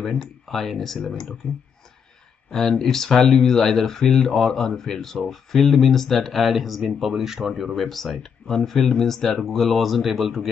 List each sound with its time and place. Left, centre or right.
0.0 s speech: centre
1.4 s speech: left
2.8 s speech: centre
7.7 s speech: centre